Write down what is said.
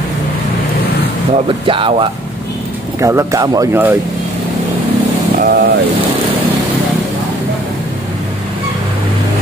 Thôi mình chào ạ. Chào tất cả mọi người. Rồi.